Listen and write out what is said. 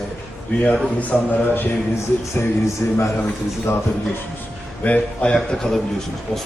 Dünyada insanlara sevginizi, merhametinizi dağıtabiliyorsunuz. Ve ayakta kalabiliyorsunuz.